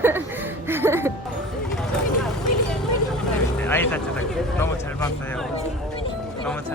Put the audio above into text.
네, 挨拶だけ 너무 잘 봤어요. 너무 잘.